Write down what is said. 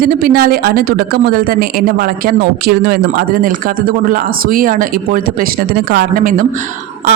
ഇതിന് പിന്നാലെ അനു തുടക്കം മുതൽ തന്നെ എന്നെ വളയ്ക്കാൻ നോക്കിയിരുന്നുവെന്നും അതിന് നിൽക്കാത്തത് കൊണ്ടുള്ള അസൂയയാണ് ഇപ്പോഴത്തെ പ്രശ്നത്തിന് കാരണമെന്നും.